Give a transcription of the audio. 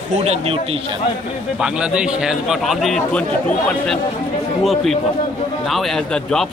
Food and nutrition. Bangladesh has got already 22% poor people. Now as the job